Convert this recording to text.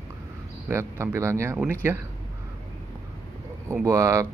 Lihat tampilannya unik ya. Buat